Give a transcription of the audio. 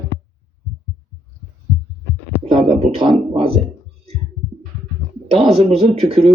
Bhutan bazı. Bazımızın tükürüğü.